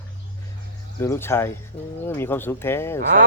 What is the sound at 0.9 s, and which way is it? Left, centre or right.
Speech, centre.